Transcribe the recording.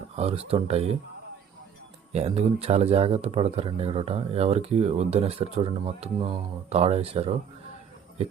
అరుస్తుంటాయి. అందుకని చాలా జాగ్రత్త పడతారండి ఇక్కడ. ఎవరికి వద్దనేస్తారు. చూడండి, మొత్తం తాడేశారు.